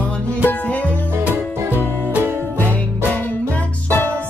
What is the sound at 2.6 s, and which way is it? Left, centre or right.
Music, left.